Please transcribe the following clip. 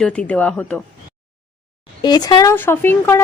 বিরতি দেওয়া হতো। এছাড়াও শপিং করা।